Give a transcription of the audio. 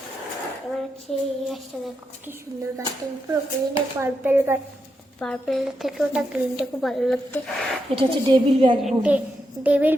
এবার হচ্ছে এই গাছটা দেখো কি সুন্দর গাছটা, পুরো গ্রিনে পার্পেল গাছ, পার্পেল থেকে ওটা গ্রিনটা খুব ভালো লাগছে। এটা হচ্ছে devil backbone. Devil.